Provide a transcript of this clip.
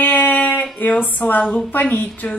Eu sou a Lu Panichos.